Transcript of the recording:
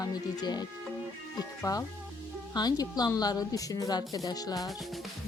Edecek. İkbal hangi planları düşünür arkadaşlar?